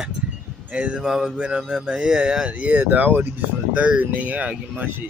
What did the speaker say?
Hey, this motherfucker been on man, yeah, dog. I want these from the third, nigga. I gotta get my shit.